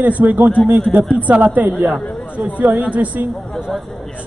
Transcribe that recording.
Minutes we're going to make the pizza alla teglia. So if you are interested,